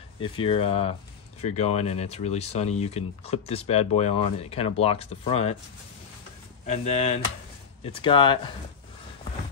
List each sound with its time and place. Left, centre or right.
0.2 s speech: centre
6.6 s speech: centre